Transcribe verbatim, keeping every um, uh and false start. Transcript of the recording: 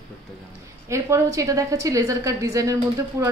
এরপরে হচ্ছে এটা দেখাচ্ছি লেজার কাট ডিজাইনের মধ্যে পুরো।